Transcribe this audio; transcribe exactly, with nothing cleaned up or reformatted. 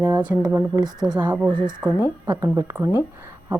చింతపండు పులుసుతో సహా పోసేసుకొని పక్కన పెట్టుకొని.